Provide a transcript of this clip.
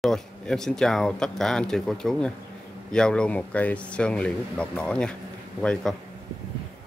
Rồi, em xin chào tất cả anh chị cô chú nha. Giao lưu một cây sơn liễu đọt đỏ nha. Quay coi.